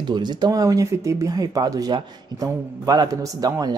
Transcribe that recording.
Então é um NFT bem hypado já, então vale a pena você dar uma olhada.